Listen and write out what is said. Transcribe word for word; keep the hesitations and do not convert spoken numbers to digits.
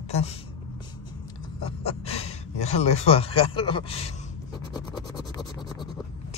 Están. Ya le bajaron.